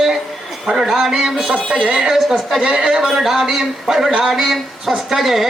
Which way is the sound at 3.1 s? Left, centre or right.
Centre.